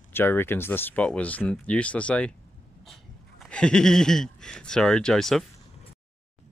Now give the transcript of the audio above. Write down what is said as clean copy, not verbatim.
Joe reckons this spot was useless, eh? Sorry, Joseph.